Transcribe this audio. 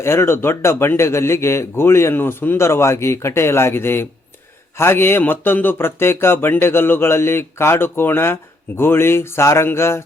ಎರಡು ದೊಡ್ಡ ಬಂಡೆಗಲ್ಲಿಗೆ ಗೂಳಿಯನ್ನು ಸುಂದರವಾಗಿ ಕಟೆಯಲಾಗಿದೆ. ಹಾಗೆಯೇ ಮತ್ತೊಂದು ಪ್ರತ್ಯೇಕ ಬಂಡೆಗಲ್ಲುಗಳಲ್ಲಿ ಕಾಡುಕೋಣ, ಗೂಳಿ, ಸಾರಂಗ.